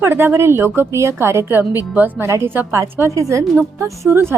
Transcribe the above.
पडद्यावरील लोकप्रिय कार्यक्रम big boss मराठीचा पाचवा सीझन नुकताच सुरू झाला.